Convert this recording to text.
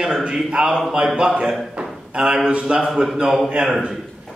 Energy out of my bucket, and I was left with no energy.